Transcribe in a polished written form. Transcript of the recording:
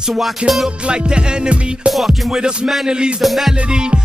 So I can look like the enemy, fucking with us mentally, the melody.